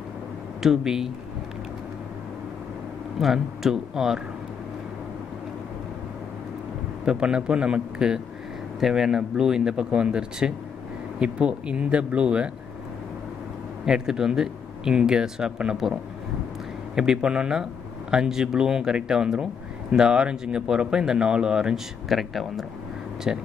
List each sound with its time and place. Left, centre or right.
0.6 s speech: centre
3.2 s speech: centre
7.1 s speech: centre
13.8 s speech: centre
16.9 s speech: centre
23.3 s speech: centre